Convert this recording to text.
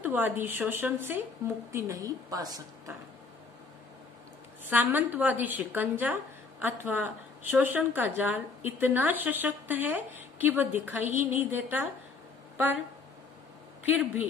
सामंतवादी शोषण से मुक्ति नहीं पा सकता। सामंतवादी शिकंजा अथवा शोषण का जाल इतना सशक्त है कि वह दिखाई ही नहीं देता, पर फिर भी।